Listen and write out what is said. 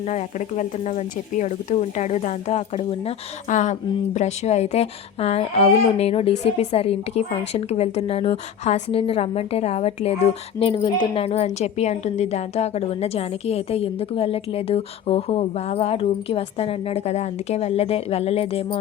ఎక్కడికి వెళ్తున్నావు అని చెప్పి అడుగుతూ ఉంటాడు. దాంతో అక్కడ ఉన్న ఆ బ్రష్ అయితే అవును నేను డీసీపీ సార్ ఇంటికి ఫంక్షన్కి వెళ్తున్నాను, హాసినిని రమ్మంటే రావట్లేదు, నేను వెళ్తున్నాను అని చెప్పి అంటుంది. దాంతో అక్కడ ఉన్న జానకి అయితే ఎందుకు వెళ్ళట్లేదు, ఓహో బావ రూమ్కి వస్తానన్నాడు కదా అందుకే వెళ్ళలేదేమో.